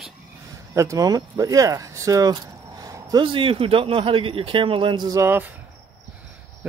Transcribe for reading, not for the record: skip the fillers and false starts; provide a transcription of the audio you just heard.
At the moment. But yeah, so those of you who don't know how to get your camera lenses off,